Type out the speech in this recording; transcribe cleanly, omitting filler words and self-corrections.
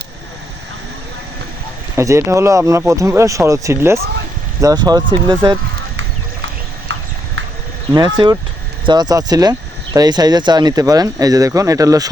এই যে এটা হলো আপনার প্রথম করে শরৎ সিডলেস। যারা শরৎ সিডলেসের ম্যাচিউর চারা চাচ্ছিলেন তারা এই সাইজের চারা নিতে পারেন। এই যে দেখুন, এটা হলো।